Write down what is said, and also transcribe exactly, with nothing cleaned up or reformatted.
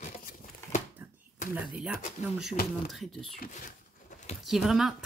Attendez, vous l'avez là, donc je vais les montrer de suite. Qui est vraiment